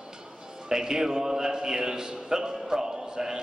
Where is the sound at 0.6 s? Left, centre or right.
Right.